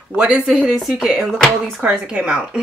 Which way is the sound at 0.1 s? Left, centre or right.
Centre.